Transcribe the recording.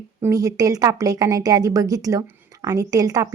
मी हे तेल तापले का नाही ते आधी बघितलं आणि तेल तापलं.